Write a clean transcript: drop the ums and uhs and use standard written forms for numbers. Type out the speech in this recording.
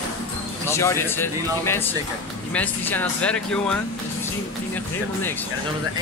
Bizar dit, hè. Die mensen die zijn aan het werk, jongen. Ze zien echt helemaal niks. Ja, dat is.